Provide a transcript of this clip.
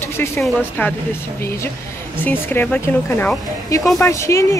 Que vocês tenham gostado desse vídeo. Se inscreva aqui no canal e compartilhe.